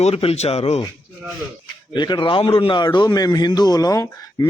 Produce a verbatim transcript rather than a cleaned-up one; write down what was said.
ఎవరు పిలిచారు? ఇక్కడ రాముడు ఉన్నాడు, మేము హిందువులం.